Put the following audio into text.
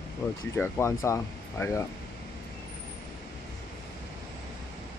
個主席係關生，係啊。